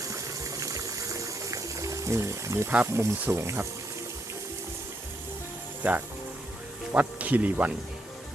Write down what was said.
นี่อันนี้ภาพมุมสูงครับ จากวัดคีรีวัน